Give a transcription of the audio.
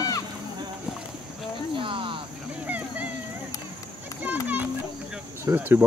So two